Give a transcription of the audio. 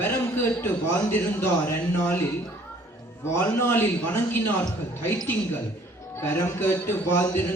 வரம் கேட்டு வாழ்ந்திருந்தார் அந்நாளில், வாழ்நாளில் வணங்கினார்கள் தைத்திங்கள். வரம் கேட்டு வாழ்ந்திருந்த.